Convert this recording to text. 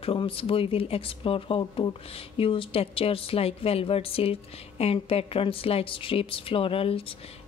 Rooms. We will explore how to use textures like velvet, silk and patterns like strips, florals.